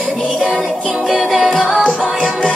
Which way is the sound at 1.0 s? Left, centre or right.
Centre.